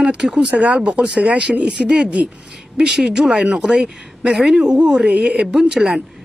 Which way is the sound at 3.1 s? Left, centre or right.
Centre.